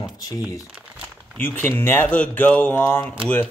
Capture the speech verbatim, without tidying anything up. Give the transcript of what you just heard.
Cheese. You can never go wrong with.